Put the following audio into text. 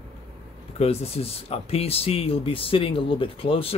Because this is a PC, you'll be sitting a little bit closer.